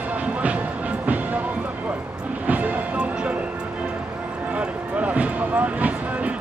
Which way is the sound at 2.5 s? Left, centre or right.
Right.